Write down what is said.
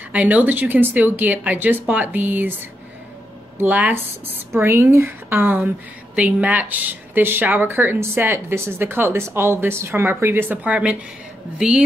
I know that you can still get, I just bought these last spring. They match this shower curtain set. This is the color, all of this is from our previous apartment. These